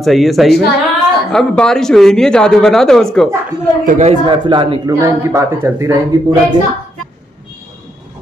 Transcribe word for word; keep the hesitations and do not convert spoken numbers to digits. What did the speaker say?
सही है, सही में। अब बारिश हुई नहीं है, जादू बना दो उसको। तो गाइस मैं फिलहाल निकलूंगा, इनकी बातें चलती रहेंगी पूरा दिन।